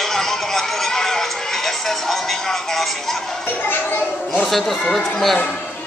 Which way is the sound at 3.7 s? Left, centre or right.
Left.